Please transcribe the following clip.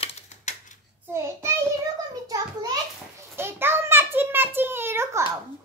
তো এটা এরকমই চকলেট, এটাও ম্যাচিং ম্যাচিং এরকম।